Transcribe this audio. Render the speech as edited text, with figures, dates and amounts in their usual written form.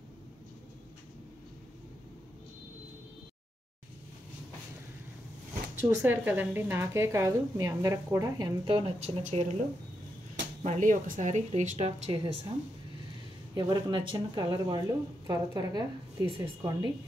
చూశారు కదండి, నాకే కాదు మీ అందరికి కూడా ఎంతో నచ్చిన చీరలు మళ్ళీ ఒకసారి రీస్టాక్ చేసేసాం. ఎవరికి నచ్చిన కలర్ వాళ్ళు త్వర త్వరగా తీసేసుకోండి.